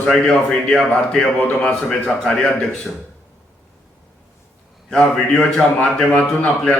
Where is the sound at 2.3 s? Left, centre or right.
Left.